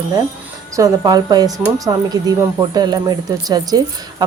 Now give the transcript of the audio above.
இருந்தேன். ஸோ அந்த பால் பாயசமும் சாமிக்கு தீபம் போட்டு எல்லாமே எடுத்து வச்சாச்சு.